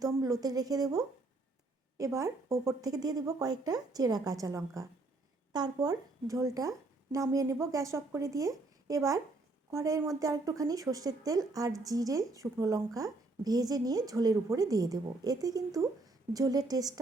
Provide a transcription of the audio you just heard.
লোতে রেখে দেব। এবার ওপর থেকে দিয়ে দেবো কয়েকটা চেরা কাঁচা লঙ্কা। তারপর ঝোলটা নামিয়ে নেব গ্যাস অফ করে দিয়ে। এবার কড়াইয়ের মধ্যে আরেকটুখানি সর্ষের তেল আর জিরে, শুকনো লঙ্কা ভেজে নিয়ে ঝোলের উপরে দিয়ে দেবো। এতে কিন্তু ঝোলের টেস্টটা।